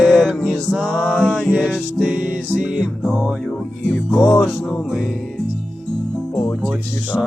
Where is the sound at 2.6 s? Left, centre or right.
Centre.